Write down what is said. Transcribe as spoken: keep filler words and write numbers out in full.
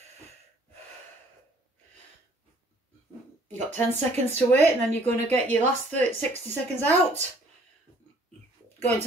You've got ten seconds to wait, and then you're gonna get your last thirty, sixty seconds out. Going to